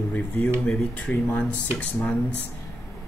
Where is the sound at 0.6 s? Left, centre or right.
Centre.